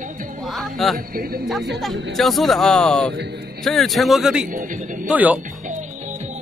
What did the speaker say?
我啊，江苏的。江苏的啊，真是全国各地都有。